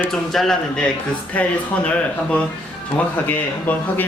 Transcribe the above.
좀 잘랐는데 그 스타일 선을 한번 정확하게 한번 확인.